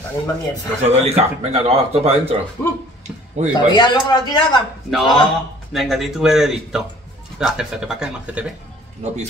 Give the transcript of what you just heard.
La misma mierda. No fue Dólica. Venga, todo para adentro. Uy, ¿Todavía luego lo tiraba? No, venga, di tu veredicto. Acércate para acá, no se te ve. No piso.